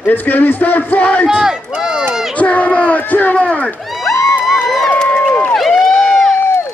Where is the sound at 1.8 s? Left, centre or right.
Centre.